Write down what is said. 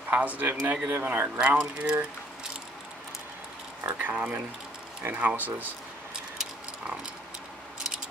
Positive, negative, and our ground here are common in houses.